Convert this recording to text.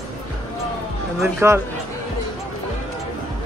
And they've got